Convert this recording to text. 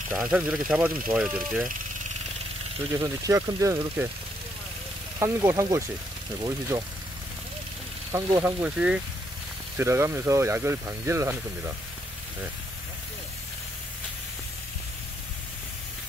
자, 한 사람 이렇게 잡아주면 좋아요. 이렇게. 이렇게 해서 이제 키가 큰 데는 이렇게 한 골 한 골씩, 네, 보이시죠? 한 골 한 골씩 들어가면서 약을 방제를 하는 겁니다. 네.